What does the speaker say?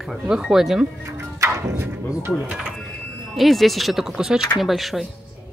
Выходим. И здесь еще такой кусочек небольшой.